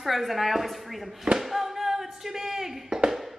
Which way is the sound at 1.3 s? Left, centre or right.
Centre.